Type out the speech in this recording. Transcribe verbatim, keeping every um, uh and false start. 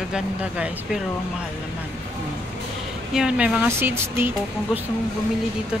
Ganda guys, pero mahal naman. Hmm. Yun, may mga seeds dito. Kung gusto mong bumili dito.